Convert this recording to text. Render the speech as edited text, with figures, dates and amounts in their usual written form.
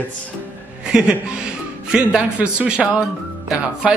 Jetzt. Vielen Dank fürs Zuschauen. Ja, falls